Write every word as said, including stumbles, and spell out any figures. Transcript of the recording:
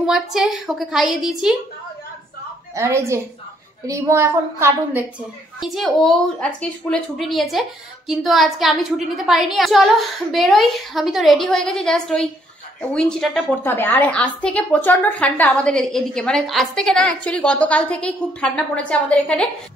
ঘুমাচ্ছে, ওকে খাইয়ে দিয়েছি। আর এই যে রিমো এখন কার্টুন দেখছে। ও আজকে স্কুলে ছুটি নিয়েছে, কিন্তু আজকে আমি ছুটি নিতে পারিনি। চলো বেরোই, আমি তো রেডি হয়ে গেছি, জাস্ট ওই উইন্ডচিটারটা পরতে হবে। আর আজ থেকে প্রচন্ড ঠান্ডা আমাদের এদিকে, মানে আজ থেকে না, অ্যাকচুয়ালি গতকাল থেকেই খুব ঠান্ডা পড়েছে আমাদের এখানে।